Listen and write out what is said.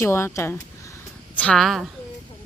Xyuas tshav.